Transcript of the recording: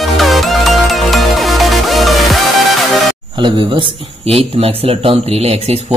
Hello viewers, 8th மேக்ஸில் term 3ல exercise.